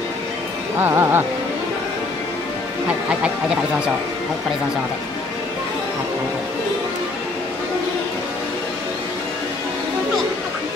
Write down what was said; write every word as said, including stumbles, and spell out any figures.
ああああ。はいはいはい、はい、出た、依存症。はい、これ依存症の手。はいはいはい。